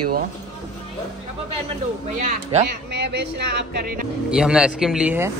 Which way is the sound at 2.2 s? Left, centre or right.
Right.